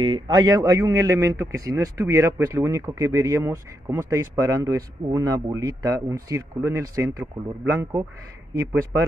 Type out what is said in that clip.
Hay un elemento que si no estuviera, pues lo único que veríamos cómo está disparando es una bolita, un círculo en el centro color blanco, y pues para